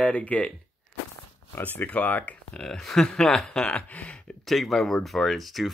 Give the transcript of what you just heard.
Etiquette. I see the clock. Take my word for it, it's too.